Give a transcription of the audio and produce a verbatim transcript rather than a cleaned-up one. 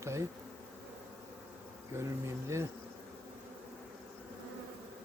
Dayı. Görünmeyeyim diye.